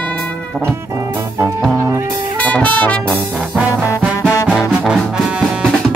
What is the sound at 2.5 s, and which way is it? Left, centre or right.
Music, left.